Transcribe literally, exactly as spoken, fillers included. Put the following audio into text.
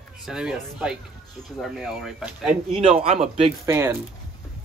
And then we have Spike, which is our male right back there. And you know, I'm a big fan.